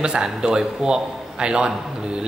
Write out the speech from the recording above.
ประสานโดยพวก iron หรือ